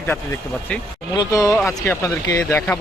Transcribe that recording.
যাত্রী দেখতে পাচ্ছি। মূলত আজকে আপনাদেরকে দেখাবো।